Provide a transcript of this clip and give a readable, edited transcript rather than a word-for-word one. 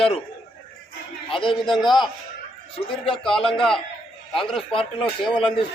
అదేవిధంగా సుదీర్ఘ కాలంగా కాంగ్రెస్ పార్టీలో సేవలు అందిస్తూ.